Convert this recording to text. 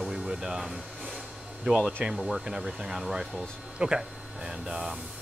We would do all the chamber work and everything on rifles. Okay. And